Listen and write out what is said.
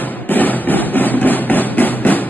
(no speech)